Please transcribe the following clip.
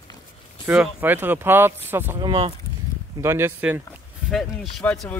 Für weitere Parts, was auch immer. Und dann jetzt den fetten Schweizer.